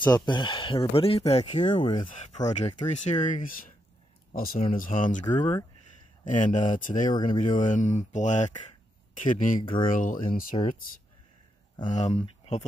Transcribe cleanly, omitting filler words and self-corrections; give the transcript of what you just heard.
What's up, everybody? Back here with Project 3 Series, also known as Hans Gruber, and today we're going to be doing black kidney grill inserts. Hopefully